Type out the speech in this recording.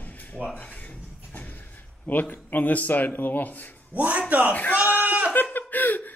What? Look on this side of the wall. What the fuck?